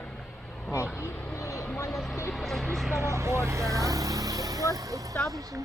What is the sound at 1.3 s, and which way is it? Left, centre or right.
Speech, left.